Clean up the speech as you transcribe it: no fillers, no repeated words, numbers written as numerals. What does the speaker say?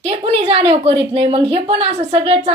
ते कुणी जाणीव करीत नाही. मग हे पण असं सगळ्याच.